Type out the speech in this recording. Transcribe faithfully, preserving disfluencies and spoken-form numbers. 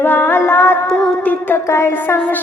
देवाला तू तिथं काय सांगशील?